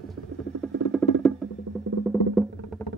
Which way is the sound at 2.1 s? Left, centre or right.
Centre.